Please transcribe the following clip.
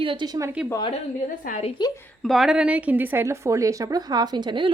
ఇది వచ్చేసి మనకి బార్డర్ ఉంది కదా శారీకి, బార్డర్ అనేది కింది సైడ్లో ఫోల్డ్ చేసినప్పుడు హాఫ్ ఇంచ్ అనేది.